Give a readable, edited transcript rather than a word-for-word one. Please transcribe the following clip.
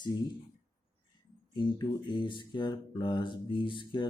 C into a square plus b square.